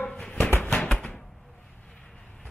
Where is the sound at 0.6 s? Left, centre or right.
Centre.